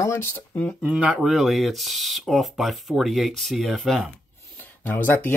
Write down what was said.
Balanced? Not really. It's off by 48 CFM. Now, is that the